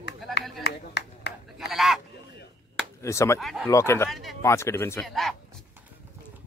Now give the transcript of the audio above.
इस समय लॉ के अंदर 5 के डिफेंस में।